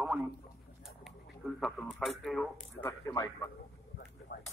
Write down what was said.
ともにふるさとの再生を目指してまいります。